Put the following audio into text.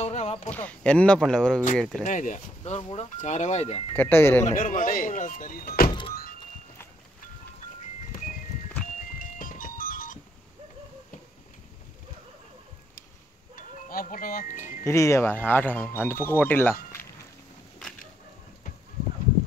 என்ன பண்ணல, ஒரு வீடியோ எடுக்கிறேன். கெட்ட வீரன். இரு ஆட்டம் அந்த பக்கம் ஓட்டிடலாம்.